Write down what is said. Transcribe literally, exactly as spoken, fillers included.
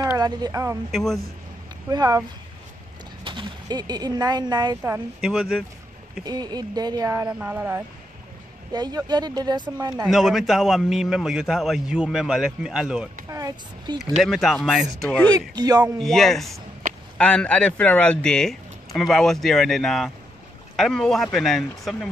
I did it, um. It was. We have it, it, in nine night and it was if, if it, it dead yard and all of that. Yeah, you, you did this on my night. No, when me talk about me, remember, you talk about you, remember, left me alone. All right, speak. Let me talk my story. Speak, young one. Yes. And at the funeral day, I remember I was there and then uh, I don't remember what happened and something.